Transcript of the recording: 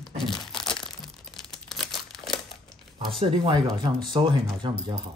啊，是另外一个好像 Sohan 好像比较好。